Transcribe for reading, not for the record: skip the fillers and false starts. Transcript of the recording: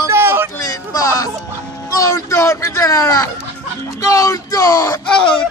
Don't clean boss. Count out, me general. Count out. Out.